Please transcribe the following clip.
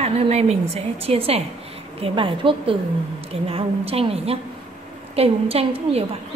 Hôm nay mình sẽ chia sẻ cái bài thuốc từ cái lá húng chanh này nhé. Cây húng chanh rất nhiều bạn.